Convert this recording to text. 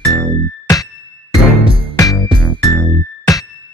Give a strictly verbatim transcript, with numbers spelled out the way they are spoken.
(no speech)